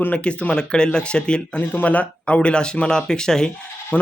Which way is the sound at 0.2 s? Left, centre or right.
Left.